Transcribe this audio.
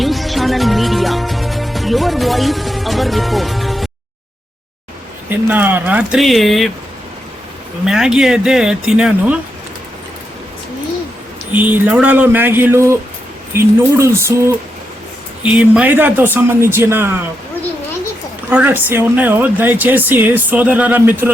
News channel media, your voice, our report. నిన్న రాత్రి Maggi అయితే తినాను. ఈ లౌడాలో మ్యాగీలు, ఈ నూడిల్స్, ఈ మైదాతో సంబంధించిన ప్రోడక్ట్స్ ఏమున్నాయో దయచేసి సోదరుల మిత్రులు.